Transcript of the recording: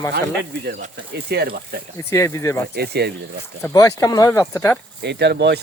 মাশাআল্লাহ। 100 বীজের বাচ্চা, এশিয়ার বাচ্চা এটা। এসিআই বীজের বাচ্চা। এশিয়ার বীজের বাচ্চা। আচ্ছা, বয়স কেমন হবে বাচ্চাটার? এটার বয়স।